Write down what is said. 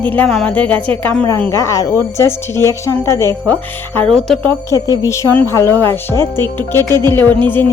দিলাম আমাদের গাছের কামরাঙ্গা, আর ওর জাস্ট রিয়াকশানটা দেখো। আর ও তো টক খেতে ভীষণ ভালোবাসে, তো একটু কেটে দিলে ও নিজে।